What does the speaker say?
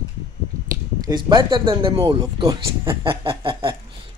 It's better than the mall, of course.